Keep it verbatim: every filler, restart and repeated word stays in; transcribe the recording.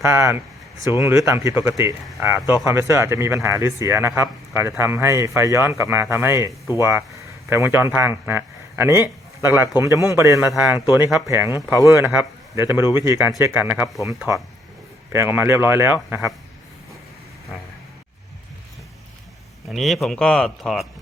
ถ้าสูงหรือต่ำผิดปกติอ่าตัวคอมเพรสเซอร์อาจจะมีปัญหาหรือเสียนะครับก็จะทำให้ไฟย้อนกลับมาทำให้ตัวแผงวงจรพังนะอันนี้หลักๆ ผมจะมุ่งประเด็นมาทางตัวนี้ครับแผง power นะครับ เดี๋ยวจะมาดูวิธีการเช็คกันนะครับ ผมถอด แผงออกมาเรียบร้อยแล้วนะครับ อ่า อันนี้ผมก็ถอด